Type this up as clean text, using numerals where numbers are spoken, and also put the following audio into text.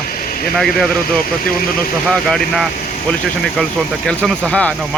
ಏನಾಗಿದೆ ಅದರದ್ದು ಪ್ರತಿಯೊಂದನ್ನು ಸಹ ಗಾಡಿನ ಪೊಲೀಸ್ ಸ್ಟೇಷನ್ಗೆ ಕಳಿಸುವಂಥ ಕೆಲಸನೂ ಸಹ ನಾವು.